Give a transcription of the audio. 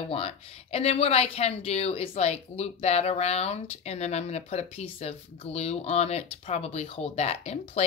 Want. And then what I can do is like loop that around, and then I'm going to put a piece of glue on it to probably hold that in place.